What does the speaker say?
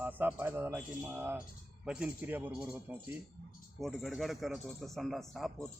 असा फायदा झाला की पचनक्रिया बरोबर होत नव्हती, पोट गडगड करत होतं, संडास साफ होत.